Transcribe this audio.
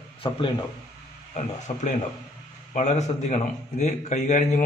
Supply ഉണ്ടാവും, കണ്ടോ, supply ഉണ്ടാവും. വളരെ ശ്രദ്ധിക്കണം, ഇത് കൈകാര്യം ചെയ്യുമ്പോൾ.